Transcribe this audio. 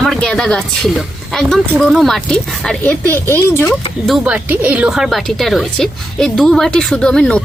আমার গাঁদা গাছ ছিল, একদম পুরনো মাটি, আর এতে এই যে দু বাটি, এই লোহার বাটিটা রয়েছে, এই দু বাটি শুধু আমি